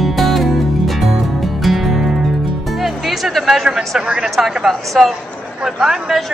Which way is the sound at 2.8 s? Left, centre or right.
Centre.